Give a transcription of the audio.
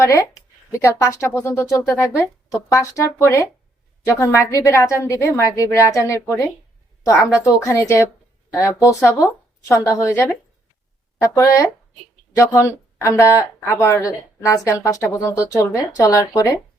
পরে বিকাল 5টা পর্যন্ত চলতে থাকবে। তো 5টার পরে যখন মাগরিবের আজান দিবে, মাগরিবের আজানের পরে তো আমরা তো ওখানে যে পৌঁছাবো, সন্ধ্যা হয়ে যাবে। তারপরে যখন আমরা আবার নাচ গান 5টা পর্যন্ত চলবে, চলার পরে।